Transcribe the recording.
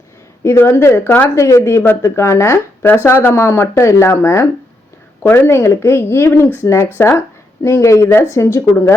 இது வந்து கார்த்திகை தீபத்துக்கான பிரசாதமாக மட்டும் இல்லாமல் குழந்தைங்களுக்கு ஈவினிங் ஸ்நாக்ஸாக நீங்கள் இதை செஞ்சு கொடுங்க.